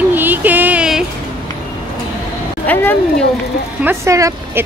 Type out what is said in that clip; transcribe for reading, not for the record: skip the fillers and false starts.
Hike! Alam nyo, masarap.